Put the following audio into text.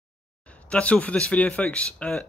That's all for this video, folks.